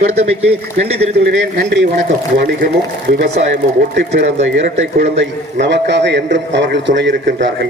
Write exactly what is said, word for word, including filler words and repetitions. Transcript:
கொடுத்தமைக்கு நன்றி தெரிவித்துக் கொள்கிறேன். நன்றி, வணக்கம். வணிகமும் விவசாயமும் ஒட்டி பிறந்த இரட்டை குழந்தை. நமக்காக என்றும் அவர்கள் துணை இருக்கின்றார்கள்.